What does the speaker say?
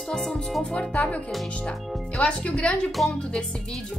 Situação desconfortável que a gente tá. Eu acho que o grande ponto desse vídeo